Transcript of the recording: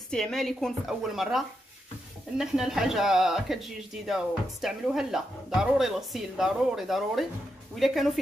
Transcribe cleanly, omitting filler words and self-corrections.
الاستعمال يكون في أول مرة، ان حنا الحاجة كتجي جديدة وتستعملوها، لا، ضروري الغسيل، ضروري ضروري. وإلا كانوا.